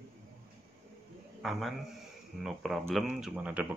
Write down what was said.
Aman, no problem, cuman ada.